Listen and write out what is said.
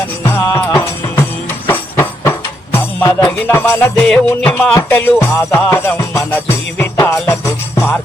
నమ్మదగిన మన దేవుని మాటలు ఆధారం మన జీవితాలకు.